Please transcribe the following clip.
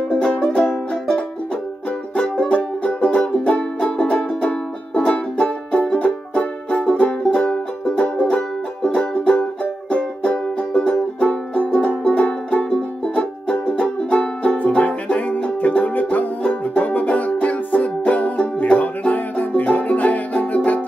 För mig en enkel tulipan och på bemärkelsedagen. Vi har den äran, vi har den äran att.